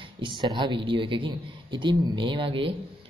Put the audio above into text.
ඉස්සරහා වීඩියෝ එකකින්. ඉතින් මේ වගේ.